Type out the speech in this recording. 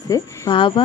বাবা।